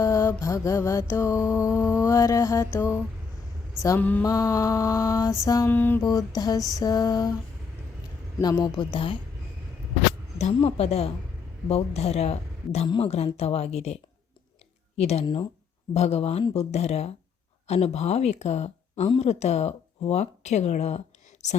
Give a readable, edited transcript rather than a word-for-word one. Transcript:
ಭಗವತೋ ಅರಹತೋ ಸಮ್ಮಾ ಸಂಬುದ್ಧಸ್ಸ. ನಮೋ ಬುದ್ಧಾಯ. ಧಮ್ಮಪದ ಬೌದ್ಧರ ಧಮ್ಮ ಗ್ರಂಥವಾಗಿದೆ. ಇದನ್ನು ಭಗವಾನ್ ಬುದ್ಧರ ಅನುಭಾವಿಕ ಅಮೃತ ವಾಕ್ಯಗಳ.